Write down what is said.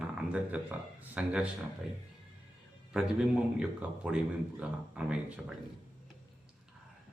అంతర్గత సంఘర్షణపై ప్రతిబింబం యొక్క పొడిగింపుగా అన్వయించబడింది.